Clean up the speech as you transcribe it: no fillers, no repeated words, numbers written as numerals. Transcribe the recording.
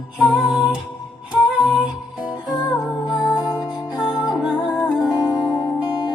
Hey, hey, ooh, oh, oh.